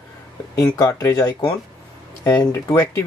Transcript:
ink cartridge icon. And to activate